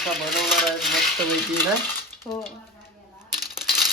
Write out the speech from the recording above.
बनवणार आहे मस्तपैकी ना. हो.